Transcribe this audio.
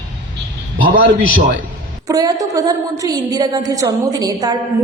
ভাবার বিষয়। প্রয়াত প্রধানমন্ত্রী ইন্দিরা গান্ধীর জন্মদিনে তার